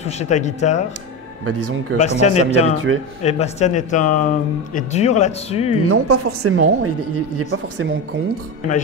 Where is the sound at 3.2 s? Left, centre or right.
Left.